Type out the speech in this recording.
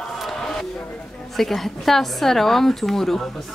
سێکە هەتا سەرەوە متومورو.